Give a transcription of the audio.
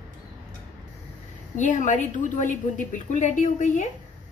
ये हमारी दूध वाली बूंदी बिल्कुल रेडी हो गई है।